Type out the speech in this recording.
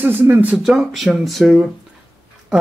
This is an introduction to